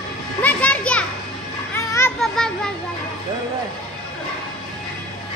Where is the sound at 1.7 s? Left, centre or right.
Centre.